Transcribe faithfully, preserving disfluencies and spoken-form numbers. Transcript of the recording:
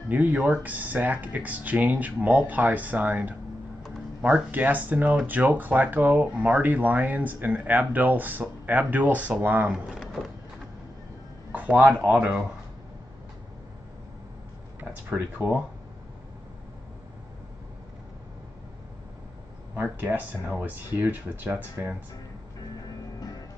New York Sack Exchange Multi signed. Mark Gastineau, Joe Klecko, Marty Lyons, and Abdul, Abdul Salam. Quad auto. That's pretty cool. Mark Gastineau was huge with Jets fans.